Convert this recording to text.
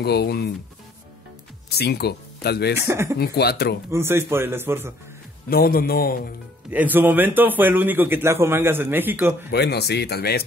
Un 5, tal vez. Un 4. Un 6 por el esfuerzo. No, no, no. En su momento fue el único que trajo mangas en México. Bueno, sí, tal vez.